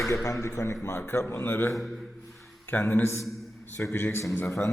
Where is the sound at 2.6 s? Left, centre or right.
Left.